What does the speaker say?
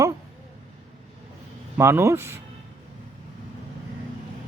মানুষ।